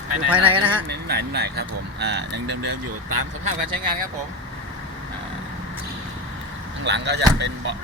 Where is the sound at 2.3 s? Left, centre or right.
Right.